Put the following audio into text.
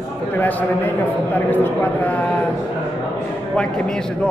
Poteva essere meglio affrontare questa squadra qualche mese dopo.